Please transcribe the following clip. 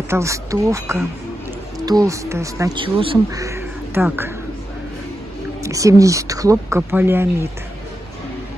Толстовка толстая, с начесом. Так, 70 хлопка, полиамид.